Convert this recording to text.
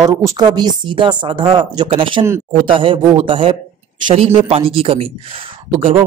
और उसका भी सीधा साधा जो कनेक्शन होता है वो होता है शरीर में पानी की कमी। तो।